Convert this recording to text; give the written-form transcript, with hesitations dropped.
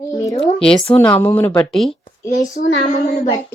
మీరు యేసు నామమును బట్టి యేసు నామమును బట్టి.